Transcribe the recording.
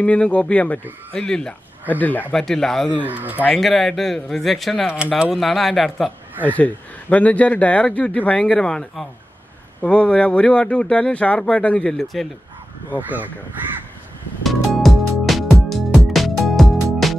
നിന്നും കോപ്പി ചെയ്യാൻ പറ്റും? ഇല്ലില്ല, പറ്റില്ല. പറ്റില്ല. അത് ഭയങ്കരമായിട്ട് റിജക്ഷൻ ഉണ്ടാവും എന്നാണ് അതിന്റെ അർത്ഥം. അത് ശരി. അപ്പം എന്ന് വെച്ചാൽ ഡയറക്റ്റ് വിറ്റി ഭയങ്കരമാണ്. അപ്പോൾ ഒരു വാട്ട് വിട്ടാലും ഷാർപ്പായിട്ട് അങ്ങ് ചെല്ലും. ചെല്ലും. Okay okay okay.